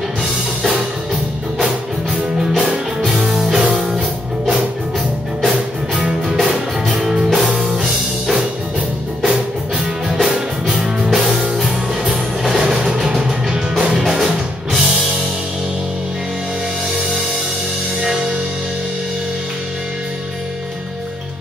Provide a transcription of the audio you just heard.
(no speech)